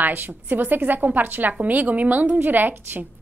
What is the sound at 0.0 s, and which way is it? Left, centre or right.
A woman's voice, right.